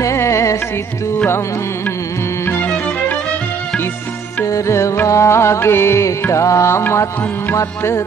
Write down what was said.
නෑ සිතුවම්. ඉස්සර වාගේ තාමත් මතක.